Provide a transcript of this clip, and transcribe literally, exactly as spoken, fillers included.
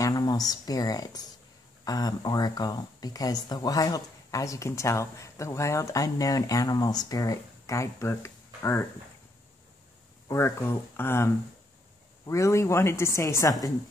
Animal Spirit um, Oracle, because the wild, as you can tell, the Wild Unknown Animal Spirit Guidebook or Oracle um, really wanted to say something.